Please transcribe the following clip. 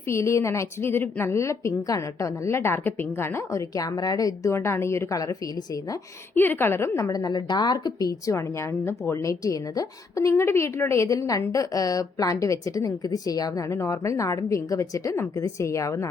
Feel ചെയ്യുന്നതാണ്. Actually ഇതൊരു നല്ല പിങ്കാണ് കേട്ടോ, നല്ല ഡാർക്ക് പിങ്കാണ്. ഒരു ക്യാമറയുടെ ഇതുകൊണ്ടാണ് ഈ ഒരു കളർ ഫീൽ ചെയ്യുന്നത്. ഈ ഒരു കളറും നമ്മുടെ നല്ല ഡാർക്ക് പീച്ചുമാണ് ഞാൻ ഇന്ന് പോളിനേറ്റ് ചെയ്യുന്നത്. അപ്പോൾ നിങ്ങളുടെ വീട്ടിലുള്ള ഏതെങ്കിലും രണ്ട് പ്ലാന്റ് വെച്ചിട്ട് നിങ്ങൾക്കിത് ചെയ്യാവുന്നതാണ്. നോർമൽ നാടൻ പിങ്ക് വെച്ചിട്ട് നമുക്കിത് ചെയ്യാവുന്നതാണ്.